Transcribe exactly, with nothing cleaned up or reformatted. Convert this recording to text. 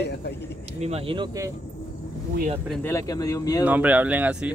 Me imagino que... Uy, aprendí la que me dio miedo. No, hombre, hablen así.